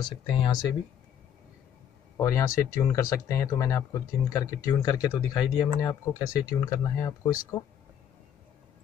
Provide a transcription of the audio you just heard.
सकते हैं यहाँ से भी, और यहाँ से ट्यून कर सकते हैं। तो मैंने आपको ट्यून करके तो दिखाई दिया मैंने आपको कैसे ट्यून करना है आपको इसको।